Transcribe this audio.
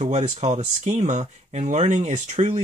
To what is called a schema, and learning is truly